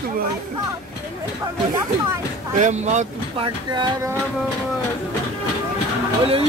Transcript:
Mano. Mais alto, ele vai molhar mais, cara. É alto pra caramba, mano. Olha aí.